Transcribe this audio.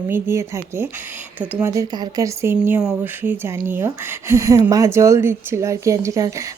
দিয়ে থাকে। তো তোমাদের কার কার সেম নিয়ম অবশ্যই জানিও। মা জল দিচ্ছিল আর কি, আঞ্জিকার।